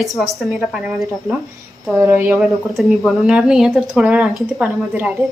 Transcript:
2:30 वाजता मी याला पाण्यामध्ये टाकलं. तर एवढ्या लवकर तर मी बनवणार नाही आहे, तर थोडा वेळ आणखी ते पाण्यामध्ये राहिले.